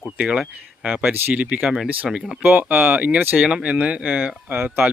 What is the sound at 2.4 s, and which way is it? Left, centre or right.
Speech, right.